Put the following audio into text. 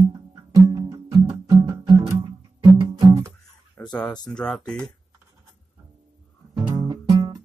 There's some drop D.